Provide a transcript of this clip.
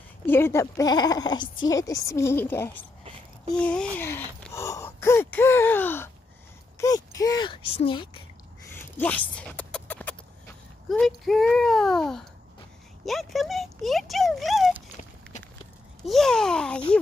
You're the best. You're the sweetest. Yeah. Good girl. Good girl. Snack. Yes. Good girl. Yeah, come in. You're doing good. Yeah, you.